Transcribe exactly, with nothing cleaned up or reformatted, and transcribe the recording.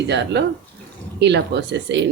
జార్లో ఇలా పోసేసేయండి.